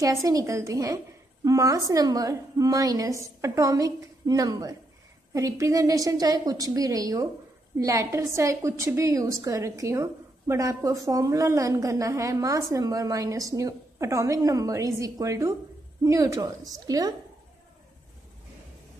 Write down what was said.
कैसे निकलते हैं? Mass number minus atomic number. Representation चाहे कुछ भी रही हो, लेटर्स चाहे कुछ भी यूज कर रखी हो, बट आपको फॉर्मूला लर्न करना है, mass number minus atomic number is equal to neutrons. Clear?